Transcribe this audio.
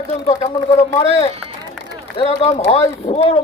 তো কেমন করে মারে, এরকম হয় শুয়োর।